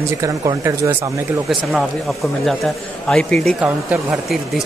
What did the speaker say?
पंजीकरण काउंटर जो है सामने के लोकेशन में आपको मिल जाता है। IPD counter भर्ती।